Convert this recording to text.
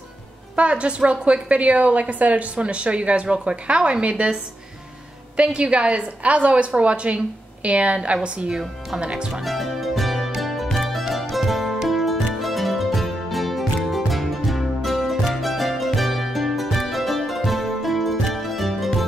But just real quick video. Like I said, I just want to show you guys real quick how I made this. Thank you guys, as always, for watching, and I will see you on the next one.